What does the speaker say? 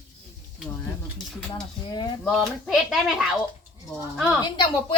บ่แล้วมัน คิดว่าละเพชร บ่มันเผ็ดได้ไหมเถา บ่ เออ กินจังบ่เปลื